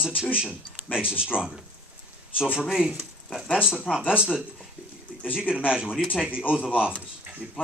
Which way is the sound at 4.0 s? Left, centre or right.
Right.